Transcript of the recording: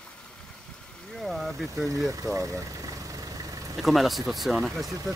Io abito in via Torre. E com'è la situazione? La situazione